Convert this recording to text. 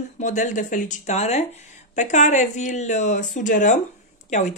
Model de felicitare pe care vi-l sugerăm. Ia uite.